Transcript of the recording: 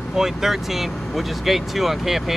Point 13, which is gate 2 on Camp